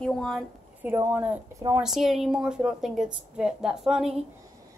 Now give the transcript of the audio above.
You want. If you don't want to see it anymore, if you don't think it's that funny.